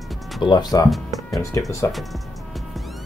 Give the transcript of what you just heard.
The left side. You're going to skip the second.